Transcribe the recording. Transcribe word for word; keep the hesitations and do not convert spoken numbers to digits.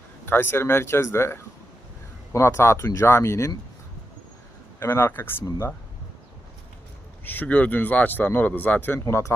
Kayseri merkezde Hunat Hatun Camii'nin hemen arka kısmında. Şu gördüğünüz ağaçların orada zaten Hunat.